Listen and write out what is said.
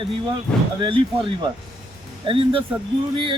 River rally four river, એની અંદર સદગુરુની.